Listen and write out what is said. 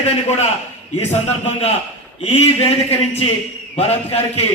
కూడా ఈ సందర్భంగా ఈ వేదిక నుంచి భరత్ గారికి.